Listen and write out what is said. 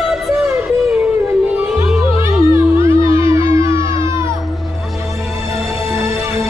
देऊनी.